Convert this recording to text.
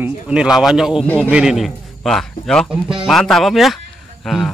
Ini lawannya om-om ini nih. Wah, yo, mantap Om ya. Nah.